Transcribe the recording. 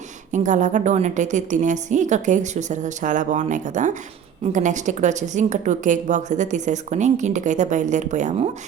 ఇంకా అలాగా డోనట్ అయితే తినేసి ఇక్కడ కేక్స్ చూసారు, చాలా బాగున్నాయి కదా. ఇంకా నెక్స్ట్ ఇక్కడ వచ్చేసి ఇంకా 2 కేక్ బాక్స్ అయితే తీసేసుకుని ఇంక ఇంటికైతే బయలుదేరిపోయాము.